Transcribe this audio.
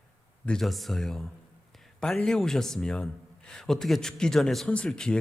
늦었어요. 빨리 오셨으면 어떻게 죽기 전에 손쓸 기회가